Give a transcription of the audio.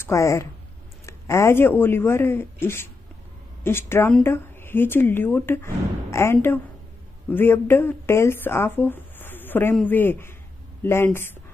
Squire. As Oliver strummed his lute and weaved tales of faraway lands.